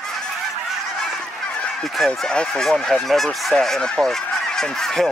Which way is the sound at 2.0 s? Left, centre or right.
Centre.